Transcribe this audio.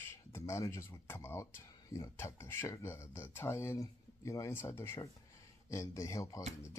The managers would come out, tuck their shirt, the tie in, inside their shirt, and they help out in the